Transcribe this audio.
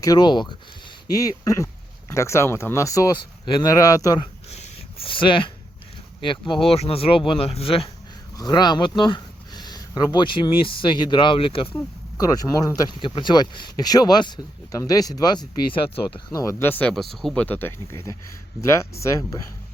Керовок. І так само там насос, генератор, все як можна зроблено вже грамотно. Робоче місце, гідравліка. Ну, коротше, можна техніка працювати. Якщо у вас там 10, 20, 50 сотих. Ну от для себе сугубо та техніка йде. Для себе.